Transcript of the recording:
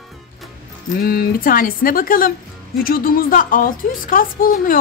Bir tanesine bakalım. Vücudumuzda 600 kas bulunuyor.